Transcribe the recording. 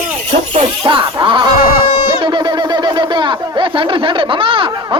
Super star. ఏ centre centre మామా.